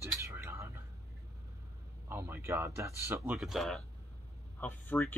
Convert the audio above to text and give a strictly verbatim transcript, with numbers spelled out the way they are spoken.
Sticks right on. Oh my god, that's so, look at that. How freaking